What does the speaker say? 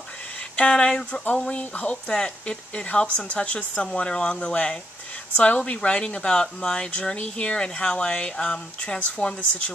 And I only hope that it helps and touches someone along the way. So I will be writing about my journey here and how I transformed the situation.